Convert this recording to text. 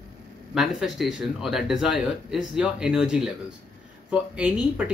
manifestation or that desire is your energy levels. For any particular